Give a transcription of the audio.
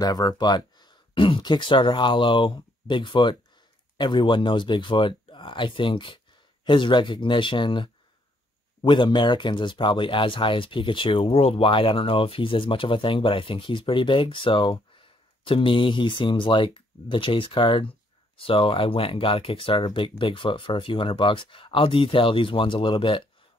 Whatever, but Kickstarter Holo, Bigfoot, everyone knows Bigfoot. I think his recognition with Americans is probably as high as Pikachu. Worldwide, I don't know if he's as much of a thing, but I think he's pretty big. So to me, he seems like the chase card. So I went and got a Kickstarter Bigfoot for a few hundred bucks. I'll detail these ones a little bit.